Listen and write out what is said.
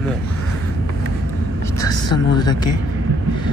もうひたすら乗るだけ。